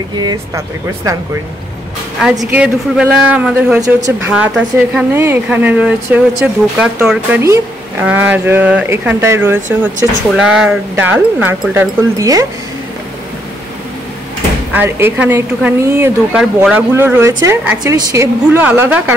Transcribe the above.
গিয়ে তাড়াতাড়ি করে স্নান করে নিই। আজকে দুপুরবেলা আমাদের হয়েছে হচ্ছে ভাত আছে এখানে, এখানে রয়েছে হচ্ছে ধোকার তরকারি, আর এখানটায় রয়েছে হচ্ছে ছোলার ডাল নারকোল টারকোল দিয়ে, আর এখানে একটুখানি ধোকার বড়াগুলো রয়েছে। অ্যাকচুয়ালি শেপগুলো আলাদা, কারণ